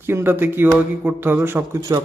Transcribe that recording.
কোনটাতে কীভাবে কী করতে হবে সব কিছু।